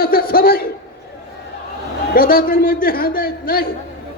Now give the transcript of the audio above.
সবাই বেদাতের মধ্যে হেদায়েত নাই।